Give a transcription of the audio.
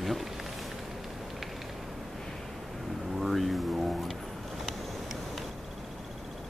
Yep. And where are you going?